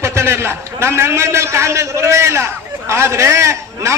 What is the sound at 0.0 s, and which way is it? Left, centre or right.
A man's voice, right.